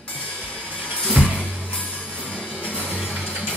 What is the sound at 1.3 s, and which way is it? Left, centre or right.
Music, right.